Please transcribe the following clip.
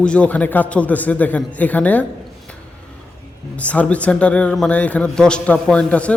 ওই যে ওখানে কাজ চলতেছে, দেখেন এখানে সার্ভিস সেন্টারের মানে এখানে 10টা পয়েন্ট আছে।